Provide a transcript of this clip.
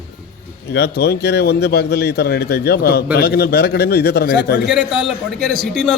ಈಗ ತೋವಿನಕೆರೆ ಒಂದೇ ಭಾಗದಲ್ಲಿ ಈ ಥರ ನಡೀತಾ ಇದೆಯಾ? ತಾಲೂಕಿನಲ್ಲಿ ಬೇರೆ ಕಡೆನೂ ಇದೇ ಥರ ನಡೀತಾ ಇದೆಯಾ? ಕೊರಟಗೆರೆ ತಾಲೂಕು, ಕೊರಟಗೆರೆ ಸಿಟಿನಲ್ಲಿ.